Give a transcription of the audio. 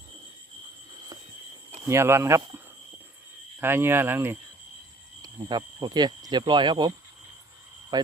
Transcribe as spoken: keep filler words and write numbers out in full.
เหงื่อร้อนครับ ทาเหงื่อหลังนี่ นะครับโอเคเรียบร้อยครับผม